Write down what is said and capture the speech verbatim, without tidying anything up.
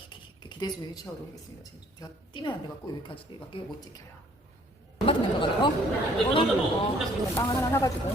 기대수의 휠체어로 하겠습니다. 지금 제가 뛰면 안 돼갖고 여기까지밖에 못 찍혀요. 같은 냄새가 나요? 어, 빵을 하나 사가지고.